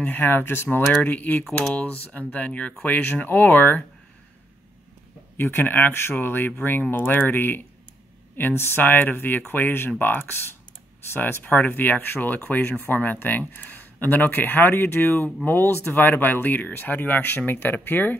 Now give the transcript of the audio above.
Have just molarity equals and then your equation, or you can actually bring molarity inside of the equation box. So as part of the actual equation format thing. And then, okay, how do you do moles divided by liters? How do you actually make that appear?